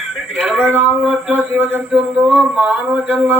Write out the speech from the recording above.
84 లక్షల జీవ జంతువుల్లో మానవ జన్మ.